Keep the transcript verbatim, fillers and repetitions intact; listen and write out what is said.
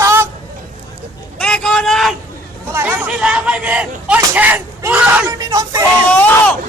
แต่ก่อนอื่น เท่าไหร่ ปีที่แล้วไม่มีโอ้ยแข่ง ไม่มีนนทรี โอ้โห